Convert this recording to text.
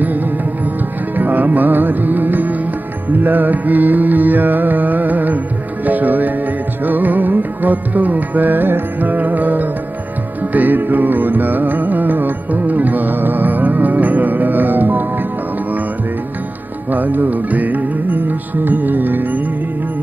আমারি লাগিয়া সয়েছ কত ব্যথা বেদনা অপমান, আমারে ভালোবেসে।